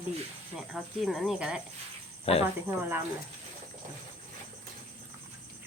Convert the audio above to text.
บีบเนี่ย เฮาจิ้มอันนี้ก็ได้ ถ้าเฮาจะหื้อมันลำนะ